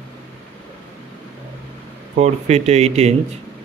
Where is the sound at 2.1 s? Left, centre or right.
Right.